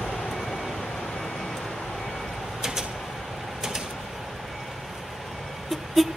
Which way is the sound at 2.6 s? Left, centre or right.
Centre.